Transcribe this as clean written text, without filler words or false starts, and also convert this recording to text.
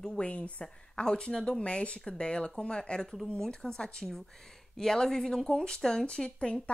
Doença, a rotina doméstica dela, como era tudo muito cansativo. E ela vive num constante tentar.